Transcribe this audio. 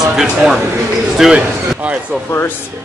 Good form. Let's do it. All right, so first,